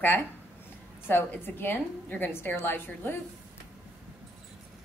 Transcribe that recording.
Okay? So it's again, you're going to sterilize your loop.